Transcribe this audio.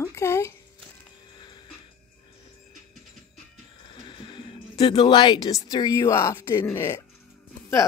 Okay. Did the light just threw you off, didn't it?